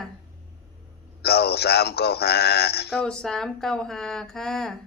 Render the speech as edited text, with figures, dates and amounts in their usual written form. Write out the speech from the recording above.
93 95 93 95 ค่ะ